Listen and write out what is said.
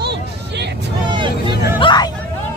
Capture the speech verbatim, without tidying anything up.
Oh, shit! Ay!